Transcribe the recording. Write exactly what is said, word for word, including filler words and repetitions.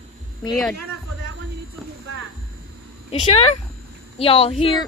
Mia. Diana, for that one you need to move back. You sure? Y'all here.